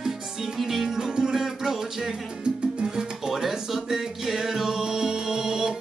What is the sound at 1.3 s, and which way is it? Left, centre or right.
Music, centre.